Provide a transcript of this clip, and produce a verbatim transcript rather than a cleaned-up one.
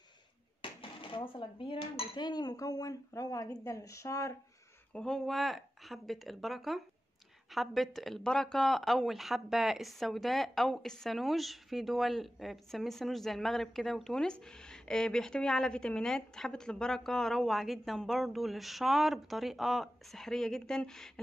بصلة كبيرة. وتاني مكون روعة جدا للشعر وهو حبة البركة. حبة البركة أو الحبة السوداء أو السانوج، في دول بتسميه السانوج زي المغرب كده وتونس. بيحتوي على فيتامينات. حبة البركة روعة جدا برضو للشعر بطريقة سحرية جدا.